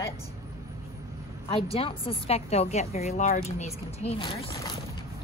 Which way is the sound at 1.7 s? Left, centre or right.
Centre.